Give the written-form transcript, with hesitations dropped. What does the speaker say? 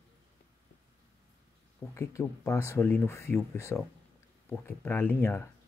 Por que que eu passo ali no fio, pessoal? Porque para alinhar.